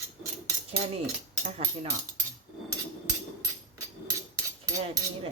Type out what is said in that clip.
แค่นี้นะคะพี่น้อง แค่นี้แหละ